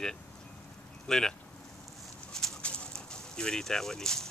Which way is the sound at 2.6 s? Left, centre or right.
Left.